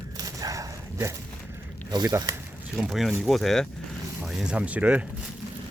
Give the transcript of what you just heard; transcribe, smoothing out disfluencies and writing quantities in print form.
자, 이제 여기다 지금 보이는 이곳에 인삼씨를.